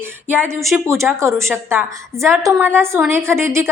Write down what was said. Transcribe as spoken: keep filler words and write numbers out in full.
या दिवशी पूजा करू शकता. जर तुम्हाला सोने खरेदी.